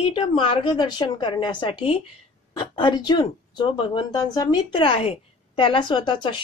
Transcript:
मार्गदर्शन करण्यासाठी अर्जुन, जो भगवंतांचा मित्र आहे, त्याला स्वतःचा.